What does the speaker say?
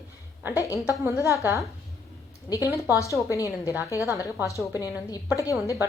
అంటే ఇంతకు ముందు దాకా నిఖిల్ మీద పాజిటివ్ ఒపీనియన్ ఉంది, నాకే కదా అందరికీ పాజిటివ్ ఒపీనియన్ ఉంది, ఇప్పటికీ ఉంది. బట్